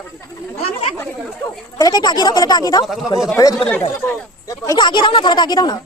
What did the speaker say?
প্লেটটা একটু আগিয়ে দাও, প্লেটটা আগিয়ে দাও, একটু আগিয়ে দাও না, থালাটা আগিয়ে দাও না।